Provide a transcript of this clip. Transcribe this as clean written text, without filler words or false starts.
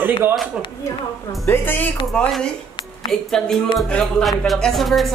Ele gosta, pô. Deita aí com nós aí. Eita, desmantelo. Pega pro pega. Essa versão.